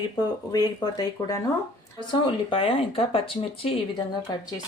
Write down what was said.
వేగిపోతాయి కూడాను. కోసం ఉల్లిపాయ ఇంకా పచ్చిమిర్చి ఈ విధంగా కట్ చేసి.